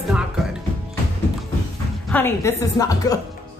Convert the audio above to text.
Not good. Honey, this is not good.